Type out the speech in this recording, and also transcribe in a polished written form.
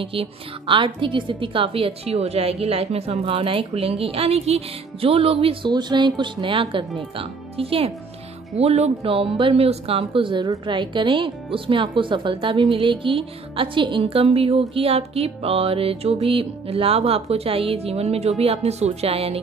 कि आर्थिक स्थिति काफ़ी अच्छी हो जाएगी, लाइफ में संभावनाएं खुलेंगी। यानी कि जो लोग भी सोच रहे हैं कुछ नया करने का, ठीक है, वो लोग नवंबर में उस काम को ज़रूर ट्राई करें। उसमें आपको सफलता भी मिलेगी, अच्छी इनकम भी होगी आपकी, और जो भी लाभ आपको चाहिए जीवन में, जो भी आपने सोचा है, यानी।